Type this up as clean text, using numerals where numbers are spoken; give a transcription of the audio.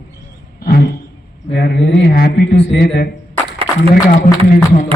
And we are very happy to say that అందరికీ opportunities.